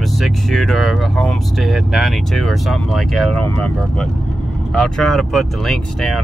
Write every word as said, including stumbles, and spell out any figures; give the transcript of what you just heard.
A six shooter Homestead ninety-two or something like that. I don't remember, but I'll try to put the links down.